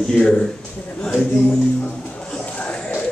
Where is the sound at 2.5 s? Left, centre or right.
Left.